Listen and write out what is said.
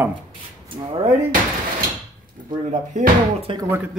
Alrighty, we'll bring it up here and we'll take a look at